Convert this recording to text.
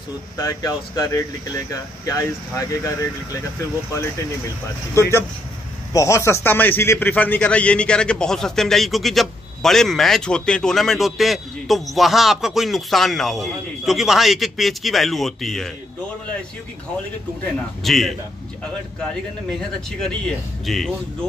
सूतता है, क्या उसका रेट निकलेगा, क्या इस धागे का रेट निकलेगा, फिर वो क्वालिटी नहीं मिल पाती। तो जब बहुत सस्ता, मैं इसीलिए प्रीफर नहीं कर रहा, ये नहीं कह रहा कि बहुत सस्ते में जाइए, क्योंकि जब बड़े मैच होते हैं, टूर्नामेंट होते हैं, तो वहां आपका कोई नुकसान ना हो, क्योंकि वहां एक एक पेज की वैल्यू होती है। डोर मतलब ऐसी हो कि घाव लेके टूटे ना। जी। अगर कारीगर ने मेहनत अच्छी करी है जी। तो।